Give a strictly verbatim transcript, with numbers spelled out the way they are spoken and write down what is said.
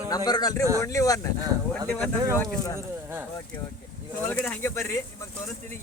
Number ಅಲ್ರಿ, only one, only one Yuva Kisan. Okay okay ಒಳಗಡೆ ಹಂಗೆ ಬರ್ರಿ, ನಿಮಗೆ ತೋರಿಸ್ತೀನಿ.